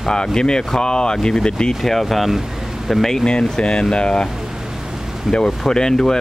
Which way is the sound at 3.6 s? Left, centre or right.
Left.